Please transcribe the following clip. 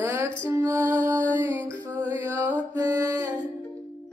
Back to my ink for your pen.